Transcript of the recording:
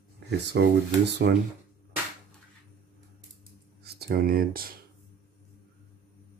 Okay, so with this one, still need.